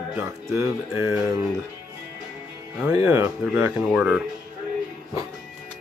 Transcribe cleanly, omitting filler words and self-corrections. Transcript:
Productive, and oh yeah, they're back in order.